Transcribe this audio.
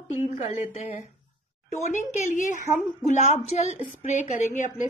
Clean कर लेते हैं। टोनिंग के लिए हम गुलाब जल स्प्रे करेंगे अपने।